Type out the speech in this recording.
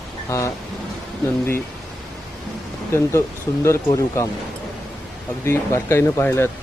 हा नंदी अत्यंत सुंदर कोरीव काम, अगदी बारकाईनं पाहिल्यात.